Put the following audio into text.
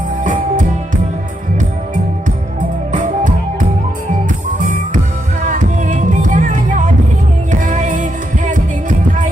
ชาติยายอดยิ่งใหญ่แผ่นดินไทย